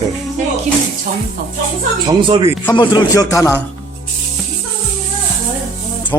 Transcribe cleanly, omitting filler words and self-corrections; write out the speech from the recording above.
김정석. 정섭이. 한번 들으면 기억 다 나.